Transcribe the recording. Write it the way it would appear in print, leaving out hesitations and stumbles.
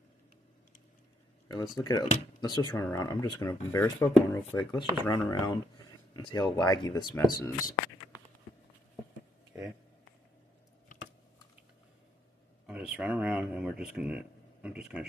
Here, let's look at it. Let's just run around. I'm just going to embarrass Pokemon real quick. Let's just run around and see how laggy this mess is. Okay. I'll just run around and I'm just gonna